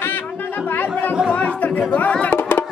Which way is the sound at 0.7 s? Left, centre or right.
Left.